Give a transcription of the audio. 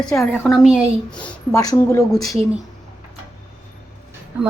আর এখন আমি এই বাসনগুলো গুছিয়ে নিই। আমার।